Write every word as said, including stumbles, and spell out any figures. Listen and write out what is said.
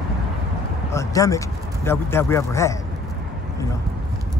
Endemic that we, that we ever had, you know.